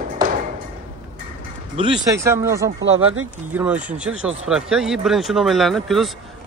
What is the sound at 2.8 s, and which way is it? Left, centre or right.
Speech, right.